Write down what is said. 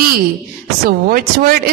So which word